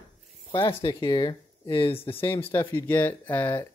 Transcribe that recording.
Plastic here is the same stuff you'd get at